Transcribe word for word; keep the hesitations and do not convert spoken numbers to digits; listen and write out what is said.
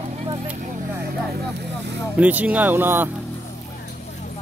你亲爱นะ。